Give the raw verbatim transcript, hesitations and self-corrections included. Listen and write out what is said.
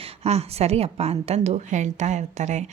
ಹಾಂ ಸರಿಯಪ್ಪ ಅಂತಂದು ಹೇಳ್ತಾ ಇರ್ತಾರೆ.